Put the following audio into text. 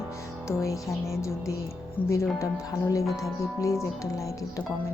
তো এখানে যদি ভিডিওটা ভালো লেগে থাকে প্লিজ একটা লাইক, একটা কমেন্ট।